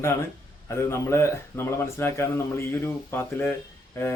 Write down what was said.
അത് നമ്മളെ മനസ്സിലാക്കാനും നമ്മൾ ഈ ഒരു പാത്തിൽ.